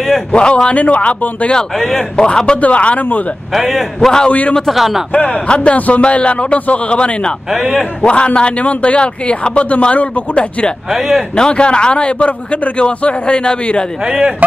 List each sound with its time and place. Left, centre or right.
0.3 s a man's voice: left
1.5 s a man's voice: centre
2.1 s a man's voice: centre
3.5 s a man's voice: centre
4.3 s a man's voice: left
4.6 s a man's voice: centre
5.1 s a man's voice: left
10.9 s a man's voice: centre
11.3 s a man's voice: centre
14.0 s a man's voice: centre